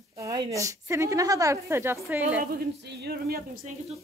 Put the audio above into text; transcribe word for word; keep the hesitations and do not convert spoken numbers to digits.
Aynen. Seninki ne kadar tutacak söyle. Vallahi bugün yorum yapayım. Seninki tut.